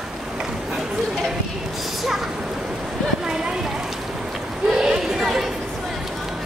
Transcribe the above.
Too heavy. Put my line back. I use this one.